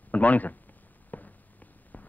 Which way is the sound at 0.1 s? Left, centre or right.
Left.